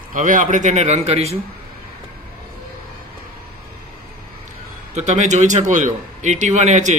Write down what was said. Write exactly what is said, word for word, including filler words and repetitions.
હવે આપણે તેને રન કરીશું તો તમે જોઈ શકો છો eighty one H.